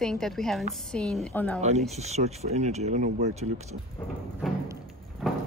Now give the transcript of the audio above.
Thing that we haven't seen on our list. I need to search for energy. I don't know where to look though.